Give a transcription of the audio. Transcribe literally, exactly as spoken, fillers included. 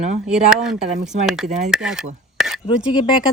ಈ ರವೆ ಉಂಟಲ್ಲ, ಮಿಕ್ಸ್ ಮಾಡಿಟ್ಟಿದ್ದೇನೆ, ಅದಕ್ಕೆ ಹಾಕುವ. ರುಚಿಗೆ ಬೇಕಾದ.